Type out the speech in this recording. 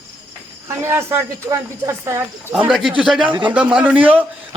আমি আর স্যার কিছু, আমি বিচার চাই, আর কিছু। আমরা কিছু চাই না, আমরা মাননীয়।